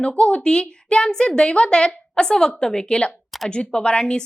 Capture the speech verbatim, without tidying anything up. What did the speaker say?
नको होती, ते आमचे दैवत आहेत असं वक्तव्य केलं. अजित पवारांनी.